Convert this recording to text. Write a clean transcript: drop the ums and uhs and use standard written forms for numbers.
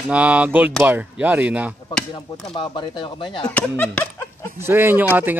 Na gold bar. Yari na. Pag dinampot niya, mabarita yung kamay niya. So yan yung ating